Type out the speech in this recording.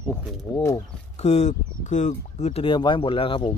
โอ้โห คือเตรียมไว้หมดแล้วครับผม